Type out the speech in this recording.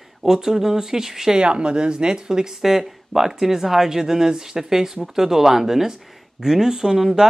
Oturdunuz, hiçbir şey yapmadınız. Netflix'te vaktinizi harcadınız, işte Facebook'ta dolandınız. Günün sonunda